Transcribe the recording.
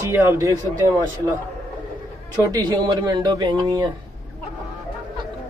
ये आप देख सकते हैं माशाल्लाह छोटी सी उम्र में अंडों पे आई हुई हैं।